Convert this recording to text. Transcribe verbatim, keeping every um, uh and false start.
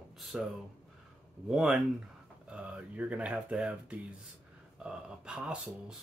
So one, uh, you're gonna have to have these uh, apostles.